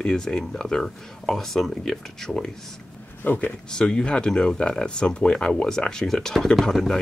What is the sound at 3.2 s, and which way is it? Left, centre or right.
Speech, left.